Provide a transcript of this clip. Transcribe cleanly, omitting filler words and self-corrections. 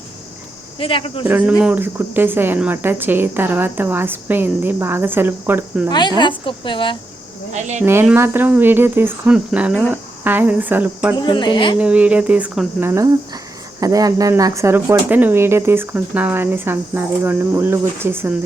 2-3 కుట్టేసాయి అనమాట. చేయి తర్వాత వాసిపోయింది, బాగా సలుపు కొడుతుందంట. నేను మాత్రం వీడియో తీసుకుంటున్నాను, ఆయనకు సలుపు పడుతుంటే నేను వీడియో తీసుకుంటున్నాను. అదే అంటున్నాను, నాకు సలుపు పడితే నువ్వు వీడియో తీసుకుంటున్నావా అనేసి అంటున్నారు. ఇదిగోండి ముళ్ళు గుచ్చేసింది.